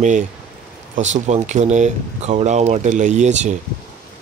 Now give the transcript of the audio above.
અમે પશુ પંખીઓને ખવડાવવા માટે લઈએ છીએ.